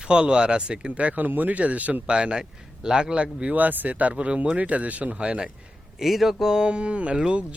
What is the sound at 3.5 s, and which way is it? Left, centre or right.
Speech, right.